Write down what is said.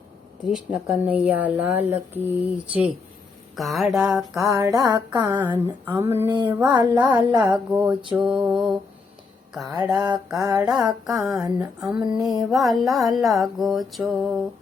કૃષ્ણ કનૈયા લાલ કી જય. કાળા કાળા કાન અમને વાલા લાગો છો, કાળા કાળા કાન અમને વાલા લાગો છો.